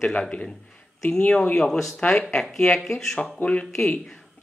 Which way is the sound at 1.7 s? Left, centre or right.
Centre.